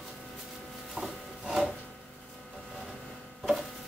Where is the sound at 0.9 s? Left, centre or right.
Centre.